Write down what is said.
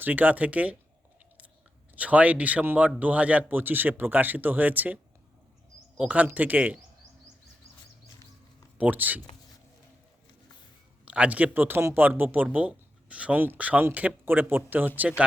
পত্রিকা থেকে 6 ডিসেম্বর 2025-এ প্রকাশিত হয়েছে, ওখান থেকে পড়ছি। আজকে প্রথম পর্ব পড়ব, সংক্ষেপ করে পড়তে হচ্ছে।